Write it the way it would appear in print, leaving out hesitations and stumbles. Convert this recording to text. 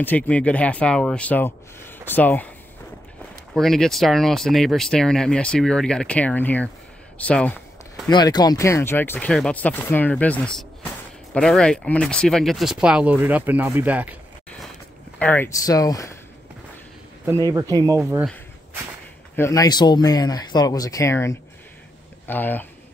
Take me a good half hour or so. So we're gonna get started. Unless the neighbor's staring at me. I see we already got a Karen here. So you know why they call them Karens, right? Because they care about stuff that's none of their business. But all right, I'm gonna see if I can get this plow loaded up and I'll be back. All right, so the neighbor came over. A nice old man. I thought it was a Karen.